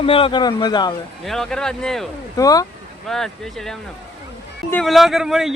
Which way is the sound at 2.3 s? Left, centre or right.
Centre.